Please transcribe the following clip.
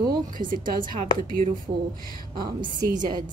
Because it does have the beautiful CZ.